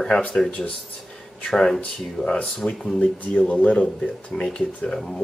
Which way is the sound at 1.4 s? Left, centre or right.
Centre.